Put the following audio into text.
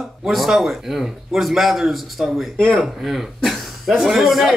What does it start with? M. What does Mathers start with? M. M. That's his real name.